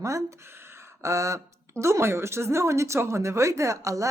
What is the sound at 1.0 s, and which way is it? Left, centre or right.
Speech, right.